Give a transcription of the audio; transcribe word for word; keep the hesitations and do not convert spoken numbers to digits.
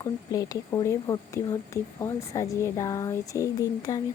প্লেটে করে ভর্তি ভর্তি ফল সাজিয়ে দেওয়া হয়েছে। এই দিনটা আমি।